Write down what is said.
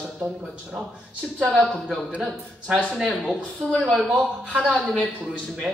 하셨던 것처럼 십자가 군병들은 자신의 목숨을 걸고 하나님의 부르심에